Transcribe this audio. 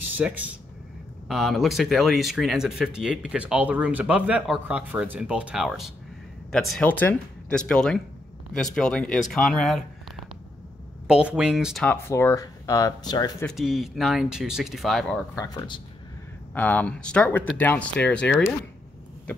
6. It looks like the LED screen ends at 58 because all the rooms above that are Crockfords in both towers. That's Hilton, this building. This building is Conrad. Both wings, top floor, sorry, 59 to 65 are Crockfords. Start with the downstairs area. The